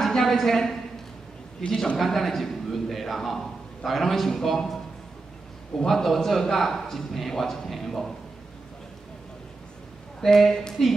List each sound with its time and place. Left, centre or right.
0.0 s a woman's voice: centre
10.2 s a man's voice: centre